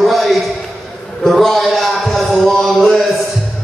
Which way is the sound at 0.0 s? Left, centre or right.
Centre.